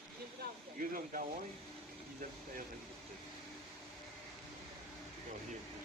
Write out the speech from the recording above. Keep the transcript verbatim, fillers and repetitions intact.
Biedronkę. Gryzą gałąź i zawisają ten. Tylko nie wiem, czy